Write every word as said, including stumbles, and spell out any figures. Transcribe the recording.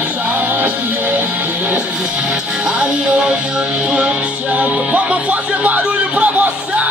Vamos fazer barulho pra você!